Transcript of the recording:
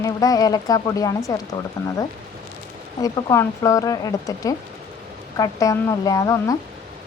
ഇവിടെ ഏലക്കാ പൊടിയാണ് ചേർത്ത് കൊടുക്കുന്നത്. അതിപ്പോൾ കോൺഫ്ലോർ എടുത്തിട്ട് കട്ടയൊന്നുമില്ലാതെ ഒന്ന്